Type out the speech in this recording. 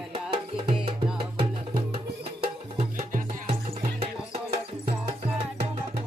మేధావులకు.